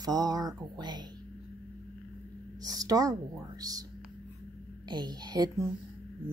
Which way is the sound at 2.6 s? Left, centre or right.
Centre.